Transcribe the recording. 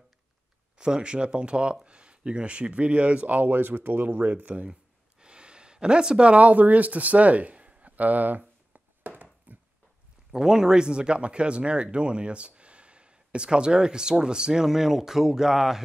function up on top. You're going to shoot videos always with the little red thing. And that's about all there is to say. One of the reasons I got my cousin Eric doing this is because Eric is sort of a sentimental, cool guy.